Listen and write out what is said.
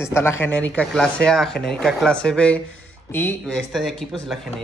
Está la genérica clase A, genérica clase B y esta de aquí pues la genérica.